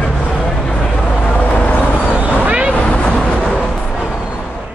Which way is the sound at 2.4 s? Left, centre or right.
Right.